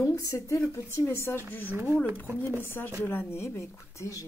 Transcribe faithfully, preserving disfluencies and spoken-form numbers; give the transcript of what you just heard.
Donc c'était le petit message du jour, le premier message de l'année. Ben, écoutez, j'ai